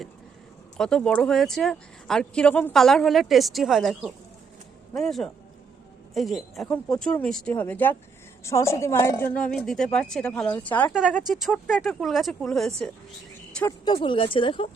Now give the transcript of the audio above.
কত বড় হয়েছে, আর কীরকম কালার হলে টেস্টি হয় দেখো, দেখেছো? এই যে এখন প্রচুর মিষ্টি হবে। যাক, সরস্বতী মায়ের জন্য আমি দিতে পারছি, এটা ভালো হচ্ছে। আর একটা দেখাচ্ছি, ছোট্ট একটা কুল গাছে কুল হয়েছে, ছোট্ট কুল গাছে দেখো।